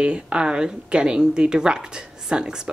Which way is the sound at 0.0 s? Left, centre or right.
Centre.